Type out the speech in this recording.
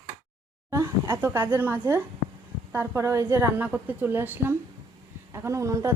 এত কাজের মাঝে তারপরে ওই যে রান্না করতে চলে আসলাম। এখনও উনুনটা।